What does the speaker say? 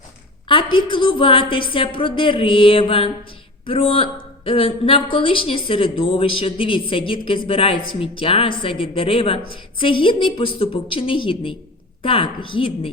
А піклуватися про дерева, про навколишнє середовище. Дивіться, дітки збирають сміття, садять дерева. Це гідний поступок чи не гідний? Так, гідний.